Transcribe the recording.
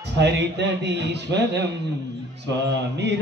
హరితదీశ్వరం స్వామి.